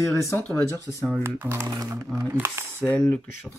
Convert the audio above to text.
Récente, on va dire, ça c'est un XL que je suis en train